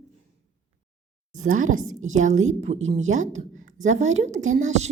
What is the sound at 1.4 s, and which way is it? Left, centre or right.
A woman's voice, right.